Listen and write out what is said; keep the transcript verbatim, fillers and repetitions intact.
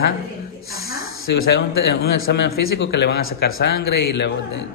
Ajá. Sí, o sea, un, un examen físico que le van a sacar sangre y le...